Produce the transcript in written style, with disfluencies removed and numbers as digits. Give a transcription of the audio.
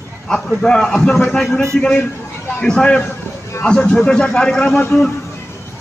अफसर भाईंना एक विनंती करेल की साहेब, असं छोट्याशा कार्यक्रमातून.